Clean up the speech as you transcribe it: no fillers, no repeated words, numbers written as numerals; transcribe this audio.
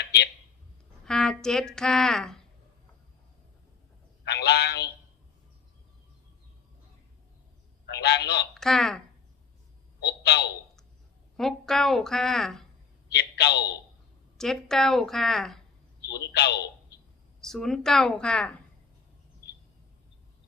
7 57ค่ะ ข้างล่าง ข้างล่างเนาะ ค่ะ 69 69ค่ะ 79 79ค่ะ 09 09ค่ะ